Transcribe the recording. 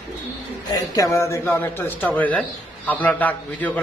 এই ক্যামেরা দেখলে অনেকটা স্টপ হয়ে যায়। আপনার ডাক ভিডিও।